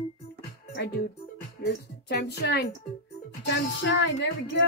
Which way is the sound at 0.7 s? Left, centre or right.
Left.